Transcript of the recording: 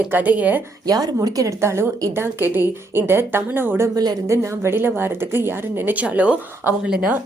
கதையை யார் முடிக்க எடுத்தாலும் இதான் கேட்டி. இந்த தமனா உடம்புல இருந்து நான் வெளியில வாரதுக்கு யாரு நினைச்சாலோ அவங்கள நான்.